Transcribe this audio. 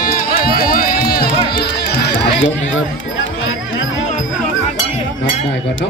3 ยกนะครับ น็อกได้ก็น็อก